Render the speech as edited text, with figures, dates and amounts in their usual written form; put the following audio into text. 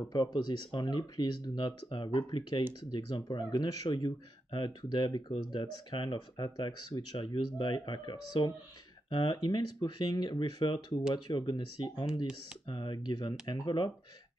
Purposes only. Please do not replicate the example I'm going to show you today, because that's kind of attacks which are used by hackers. So email spoofing refer to what you're going to see on this given envelope.